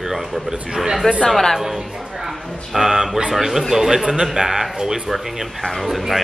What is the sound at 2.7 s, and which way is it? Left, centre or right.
A man's voice, centre.